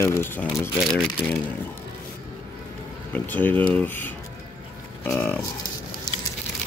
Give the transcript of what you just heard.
This time it's got everything in there. Potatoes,